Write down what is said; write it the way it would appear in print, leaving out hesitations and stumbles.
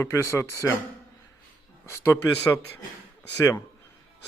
157, 157.